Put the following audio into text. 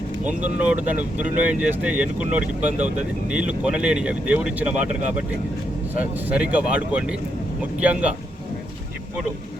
ముందున్నోడు దాన్ని దుర్వినియోగం చేస్తే ఎనుకున్నోడికి ఇబ్బంది అవుతుంది. నీళ్లు కొనలేని, అవి దేవుడిచ్చిన వాటర్ కాబట్టి సరిగ్గా వాడుకోండి. ముఖ్యంగా ఇప్పుడు